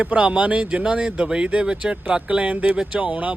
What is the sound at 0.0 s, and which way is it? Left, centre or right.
Speech, right.